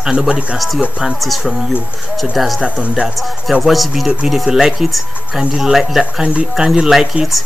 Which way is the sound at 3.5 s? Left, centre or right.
Centre.